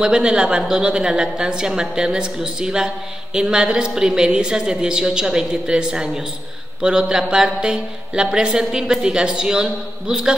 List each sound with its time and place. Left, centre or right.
0.0 s speech: centre